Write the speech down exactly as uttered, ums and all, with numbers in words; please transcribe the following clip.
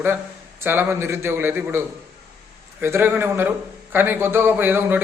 కూడా చాలా మంది నిరుద్యోగులు అయితే ఇప్పుడు వ్యతిరేకంగానే ఉన్నారు. కానీ కొద్ది గొప్ప ఏదో.